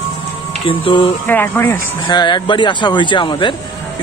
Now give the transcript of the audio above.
কিন্তু হ্যাঁ, একবারই আসা হয়েছে আমাদের।